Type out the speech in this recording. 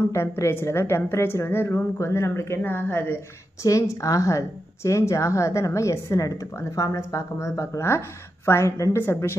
Temperature, அதாவது temperature வந்து ரூமுக்கு வந்து நம்மளுக்கு என்ன ஆகாது, சேஞ்ச் ஆகாது. சேஞ்ச் ஆகாத நம்ம எஸ்ன்னு எடுத்துப்போம். அந்த ஃபார்முலாஸ் பார்க்கும்போது பார்க்கலாம். ஃபைன் ரெண்டு சப்டிவிஷன்.